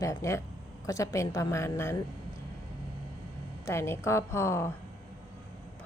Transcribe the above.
แบบเนี้ยก็จะเป็นประมาณนั้น แต่นี้ก็พอ